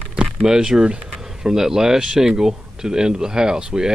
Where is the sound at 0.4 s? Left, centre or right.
Right.